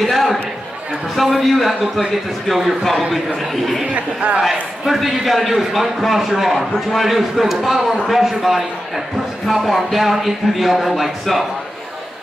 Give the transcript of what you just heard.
Get out of it. And for some of you, that looks like it's a skill you're probably going to need. All right, first thing you got to do is uncross your arms. What you want to do is throw the bottom arm across your body and push the top arm down into the elbow like so.